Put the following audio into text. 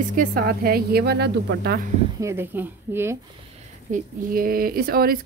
इसके साथ है ये वाला दुपट्टा, ये देखें, ये इस और इस।